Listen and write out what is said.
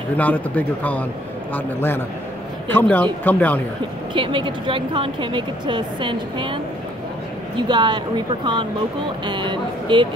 You're not at the bigger con out in Atlanta. Come down here. Can't make it to Dragon Con, can't make it to San Japan. You got ReaperCon local, and it